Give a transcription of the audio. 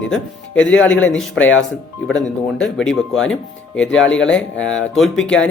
ഇത് എതിരാളികളെ നിഷ്പ്രയാസം ഇവിടെ നിന്നുകൊണ്ട് വെടിവെക്കുവാനും എതിരാളികളെ തോൽപ്പിക്കാനും.